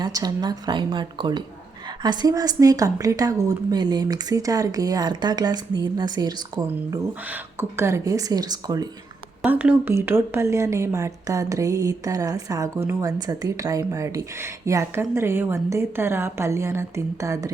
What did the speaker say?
ಚೆನ್ನಾಗಿ ಫ್ರೈ ಮಾಡ್ಕೊಳ್ಳಿ. ಹಸಿ ವಾಸನೆ ಕಂಪ್ಲೀಟಾಗಿ ಹೋದ್ಮೇಲೆ ಮಿಕ್ಸಿ ಜಾರ್ಗೆ ಅರ್ಧ ಗ್ಲಾಸ್ ನೀರನ್ನ ಸೇರಿಸ್ಕೊಂಡು ಕುಕ್ಕರ್ಗೆ ಸೇರಿಸ್ಕೊಳ್ಳಿ. ಯಾವಾಗಲೂ ಬೀಟ್ರೋಟ್ ಪಲ್ಯನೇ ಮಾಡ್ತಾಯಿದ್ರೆ ಈ ಥರ ಸಾಗುನು ಒಂದು ಸತಿ ಟ್ರೈ ಮಾಡಿ. ಯಾಕಂದರೆ ಒಂದೇ ಥರ ಪಲ್ಯನ ತಿಂತಾದರೆ.